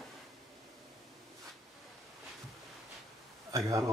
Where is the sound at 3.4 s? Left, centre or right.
Centre.